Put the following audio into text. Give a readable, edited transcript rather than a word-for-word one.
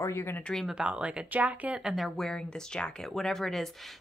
Or you're going to dream about like a jacket and they're wearing this jacket, whatever it is.